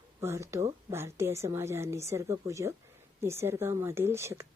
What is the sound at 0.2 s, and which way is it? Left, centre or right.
A woman's voice, centre.